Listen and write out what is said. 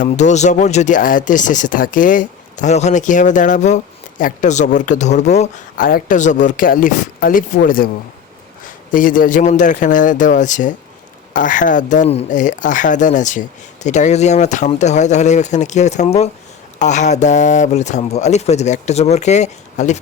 দো জবর যদি আয়াতের শেষে থাকে তাহলে ওখানে কীভাবে দাঁড়াবো? একটা জবরকে ধরবো আর একটা জবরকে আলিফ আলিফ পড়ে দেবো। এই যে যেমন এখানে দেওয়া আছে আহাদান, এই আহাদান আছে, তো এটাকে যদি আমরা থামতে হয় তাহলে এখানে কীভাবে থামবো? আহাদা বলে থামবো, আলিফ করে দেবো, একটা জবরকে আলিফ।